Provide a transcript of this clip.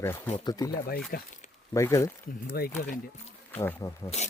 മൊത്തത്തിൽ. ഇല്ല, ബൈക്കാ. ബൈക്കത്. ബൈക്കൊക്കെ ഉണ്ട്. ആ ആ ആ.